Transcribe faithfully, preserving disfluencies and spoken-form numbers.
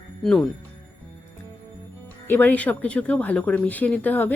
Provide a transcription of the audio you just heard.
নুন। এবার এই সব কিছুকেও ভালো করে মিশিয়ে নিতে হবে।